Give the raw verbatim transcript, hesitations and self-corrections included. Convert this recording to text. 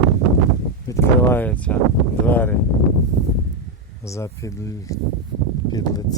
Відкриваються двері за під, під.